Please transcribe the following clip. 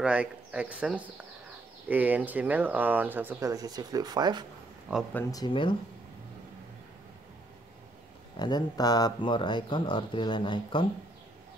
Right actions in Gmail on Samsung Galaxy Z Flip 5. Open Gmail and then tap more icon or three line icon.